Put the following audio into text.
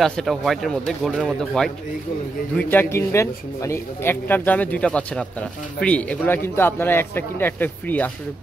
আছে এটা হোয়াইটের মধ্যে, গোল্ডের মধ্যে হোয়াইট। দুইটা কিনবেন, মানে একটার দামে দুইটা পাচ্ছেন আপনারা ফ্রি। এগুলা কিন্তু আপনারা একটা কিনলে একটা ফ্রি। আসলে।